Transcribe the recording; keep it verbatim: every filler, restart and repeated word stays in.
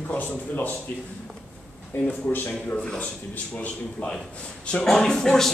Constant velocity, and of course angular velocity, this was implied. So only four.